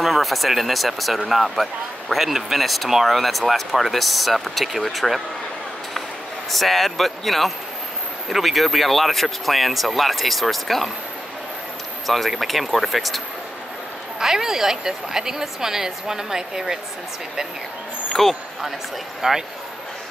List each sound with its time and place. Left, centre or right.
0.0 s a woman's voice: centre
6.5 s speech: centre
12.1 s speech: centre
14.2 s a woman's voice: centre
18.2 s speech: centre
19.2 s a woman's voice: centre